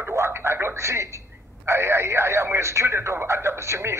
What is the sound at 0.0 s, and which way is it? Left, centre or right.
Telephone, right.